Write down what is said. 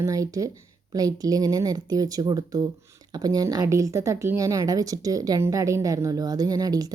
നന്നായിട്ട് പ്ലേറ്റിൽ ഇങ്ങനെ നിരത്തി വെച്ച് കൊടുത്തു. അപ്പം ഞാൻ അടിയിലത്തെ തട്ടിൽ ഞാൻ അട വെച്ചിട്ട് രണ്ടട ഉണ്ടായിരുന്നല്ലോ, അത് ഞാൻ അടിയിലത്തെ.